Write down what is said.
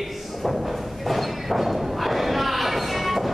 I am not.